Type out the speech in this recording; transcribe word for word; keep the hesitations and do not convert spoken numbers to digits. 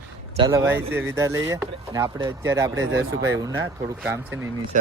ચાલો ભાઈ, છે વિદા લઈએ ને આપણે અત્યારે આપણે જઈશું ભાઈ ઉના, થોડુંક કામ છે ને એની.